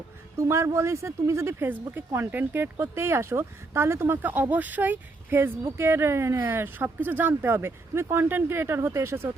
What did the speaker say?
তোমার বলেছে তুমি যদি ফেসবুকে কন্টেন্ট ক্রিয়েট করতেই আসো তাহলে তোমাকে অবশ্যই ফেসবুকের সব কিছু জানতে হবে। তুমি কন্টেন্ট ক্রিয়েটর হতে এসেছো।